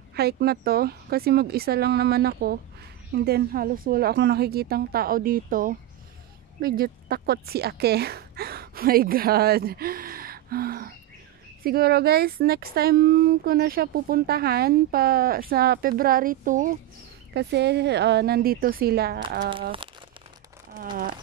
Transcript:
Hike na to kasi mag-isa lang naman ako. And then halos wala akong nakikitang tao dito. Medyo takot si Ake. My God. Siguro guys, next time ko na siya pupuntahan pa sa February 2 kasi nandito sila.